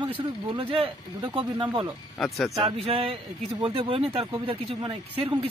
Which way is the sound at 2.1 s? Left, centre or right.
Centre.